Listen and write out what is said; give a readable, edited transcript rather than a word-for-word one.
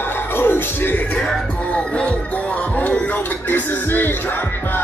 Oh shit, here I go, won't going home, no, but this is it. Drive by.